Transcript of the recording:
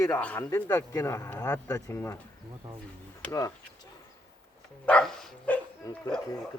안 된다 깨나. 아따 정말. 그래. 응, 그렇게.